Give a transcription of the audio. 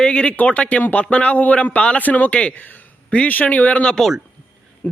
ഉദയഗിരി കോട്ടയ്ക്കും പത്മനാഭപുരം പാലസിനുമൊക്കെ ഭീഷണി ഉയർന്നപ്പോൾ.